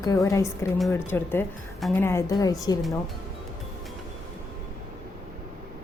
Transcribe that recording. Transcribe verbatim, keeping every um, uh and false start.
ഒരു ഐസ്ക്രീം മേടിച്ചു കൊടുത്ത് അങ്ങനെ അത് കഴിച്ചിരുന്നു.